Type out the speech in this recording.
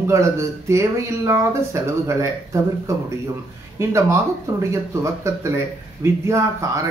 உங்களது தேவையில்லாத செலவுகளை தவிர்க்க முடியும். இந்த மாதத்தினுடைய துவக்கத்திலே வித்யா.